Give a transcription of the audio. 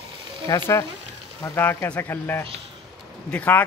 कैसा मजा, कैसा खेल रहा है दिखा।